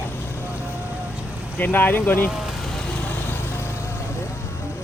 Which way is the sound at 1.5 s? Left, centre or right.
Left.